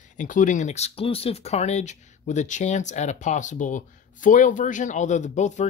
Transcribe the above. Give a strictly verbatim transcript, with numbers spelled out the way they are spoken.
including an exclusive Carnage with a chance at a possible foil version, although the both versions